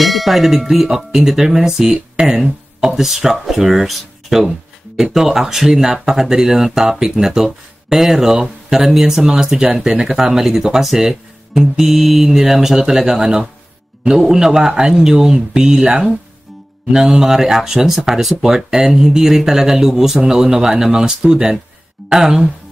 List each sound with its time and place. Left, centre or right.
0.0 s tubular bells: centre
0.9 s speech: centre